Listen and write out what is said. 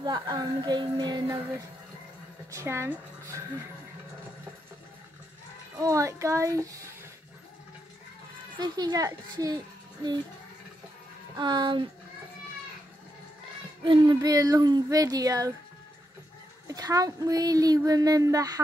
That gave me another chance. Alright guys, this is actually going to be a long video. I can't really remember how.